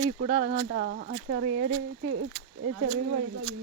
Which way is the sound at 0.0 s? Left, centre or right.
Right.